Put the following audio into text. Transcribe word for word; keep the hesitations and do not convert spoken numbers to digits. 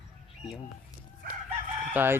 Yun. Tayo.